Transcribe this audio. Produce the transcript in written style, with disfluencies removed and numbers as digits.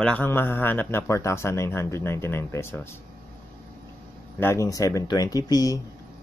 Wala kang mahahanap na 4,999 pesos. Laging 720p.